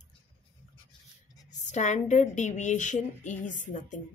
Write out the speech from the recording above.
Standard deviation is nothing.